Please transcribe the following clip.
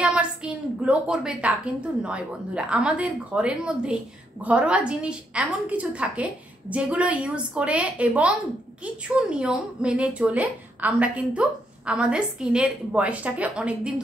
আমার skin glow করবে তা কিন্তু নয় বন্ধুরা। আমাদের ঘরের মধ্যেই ঘরোয়া জিনিস এমন কিছু থাকে যেগুলো ইউজ করে এবং কিছু নিয়ম মেনে চলে আমরা কিন্তু আমাদের স্কিনের বয়সটাকে অনেকদিন।